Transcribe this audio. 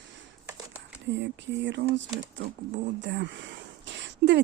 Далі який розвиток буде? Дивіться.